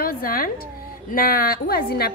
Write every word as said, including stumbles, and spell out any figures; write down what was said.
Na huwa zina.